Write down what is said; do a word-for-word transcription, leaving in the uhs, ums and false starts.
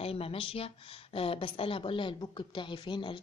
قايمة ماشية، آه، بسالها بقول لها البوك بتاعي فين، قالت.